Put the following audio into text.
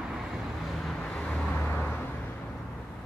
(no speech)